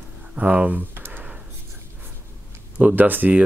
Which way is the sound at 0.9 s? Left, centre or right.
Right.